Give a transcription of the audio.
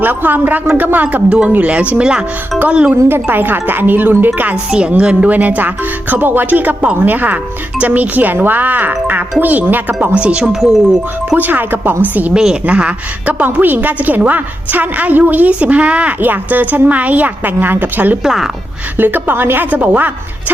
แล้วความรักมันก็มากับดวงอยู่แล้วใช่ไหมล่ะ ก็ลุ้นกันไปค่ะ แต่อันนี้ลุ้นด้วยการเสียเงินด้วยนะจ๊ะเขาบอกว่าที่กระป๋องเนี่ยค่ะ จะมีเขียนว่าผู้หญิงเนี่ยกระป๋องสีชมพู ผู้ชายกระป๋องสีเบจนะคะ กระป๋องผู้หญิงก็อาจจะเขียนว่าฉันอายุ 25 อยากเจอฉันไหมอยากแต่งงานกับฉันหรือเปล่า หรือกระป๋องอันนี้อาจจะบอกว่า